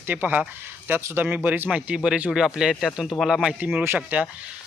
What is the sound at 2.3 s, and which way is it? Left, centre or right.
Speech, centre.